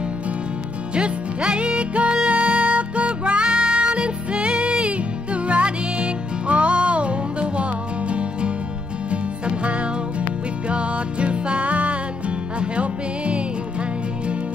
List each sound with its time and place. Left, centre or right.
0.9 s music: right
10.7 s music: right